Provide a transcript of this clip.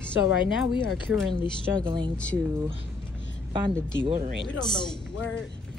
So right now we are currently struggling to find the deodorant. We don't know where.